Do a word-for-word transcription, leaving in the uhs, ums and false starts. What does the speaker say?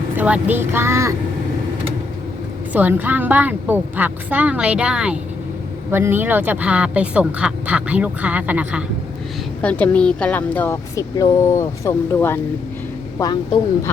สวัสดีค่ะ สวนข้างบ้านปลูกผักสร้างรายได้ วันนี้เราจะพาไปส่งผักให้ลูกค้ากันนะคะ ก็จะมีกระหล่ำดอกสิบโล ส่งด่วน กวางตุ้งผัก